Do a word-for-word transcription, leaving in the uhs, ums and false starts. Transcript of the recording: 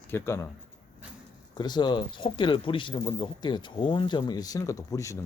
객관은. 그래서 혹계를 부리시는 분들 혹계 좋은 점이 있으니까 또 부리시는.